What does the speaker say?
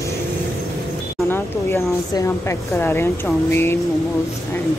खाना तो यहाँ से हम पैक करा रहे हैं चाउमीन, मोमोज and.